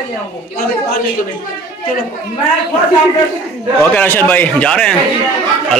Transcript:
Okay Rashid भाई जा रहे हैं।